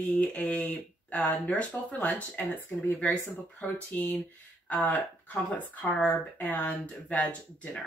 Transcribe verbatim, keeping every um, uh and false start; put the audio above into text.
Be a uh, Nourish Bowl for lunch, and it's gonna be a very simple protein, uh, complex carb, and veg dinner.